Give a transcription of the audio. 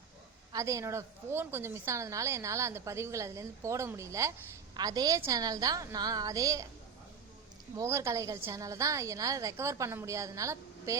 அது என்னோடய ஃபோன் கொஞ்சம் மிஸ் ஆனதுனால என்னால் அந்த பதிவுகள் அதுலேருந்து போட முடியல. அதே சேனல் தான் நான், அதே மோகர் கலைகள் சேனலை தான் என்னால் ரெக்கவர் பண்ண முடியாதனால.